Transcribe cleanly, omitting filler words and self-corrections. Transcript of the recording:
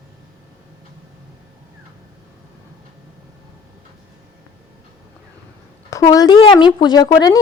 ফুল দিয়ে আমি পুজো করে।